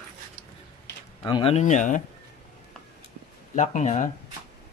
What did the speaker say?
Ang ano niya, lock niya.